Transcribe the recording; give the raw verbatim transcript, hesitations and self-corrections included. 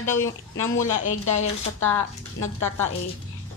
Daw yung namula egg dahil sa ta nagtatae.